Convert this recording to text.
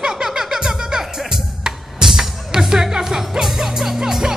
Me say, Gasa.